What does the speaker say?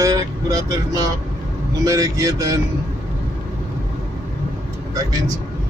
Która też ma numerek 1. Tak więc